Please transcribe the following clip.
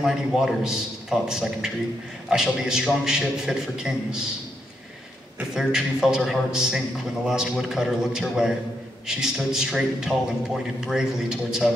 Mighty waters, thought the second tree. I shall be a strong ship fit for kings. The third tree felt her heart sink when the last woodcutter looked her way. She stood straight and tall and pointed bravely towards heaven.